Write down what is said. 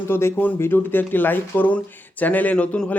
দেখুন, ভিডিওটিতে একটি লাইক করুন, চ্যানেলে নতুন হলে।